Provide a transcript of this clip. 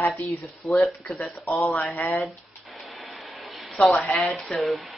I have to use a flip because that's all I had. That's all I had, so.